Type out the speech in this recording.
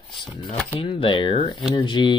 So nothing there. Energy,